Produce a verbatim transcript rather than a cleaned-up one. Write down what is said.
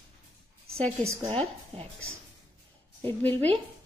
sec square x. It will be.